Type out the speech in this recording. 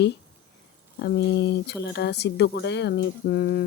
আমি ছোলাটা সিদ্ধ করে আমি।